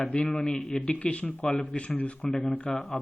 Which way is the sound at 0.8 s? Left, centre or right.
Left.